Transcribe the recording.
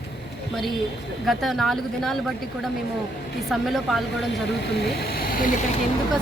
మరి గత 4 దినాలు బట్టి కూడా మేము ఈ సమ్మెలో పాల్గొనడం జరుగుతుంది. మేము ఇక్కడికి ఎందుకు